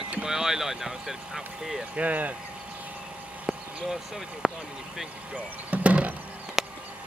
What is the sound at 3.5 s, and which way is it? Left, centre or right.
Vehicle, centre.